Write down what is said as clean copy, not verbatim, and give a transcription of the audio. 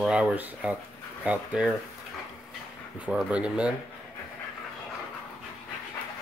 Hours out there before I bring them in.